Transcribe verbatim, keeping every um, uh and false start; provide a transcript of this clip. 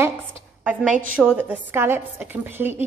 Next, I've made sure that the scallops are completely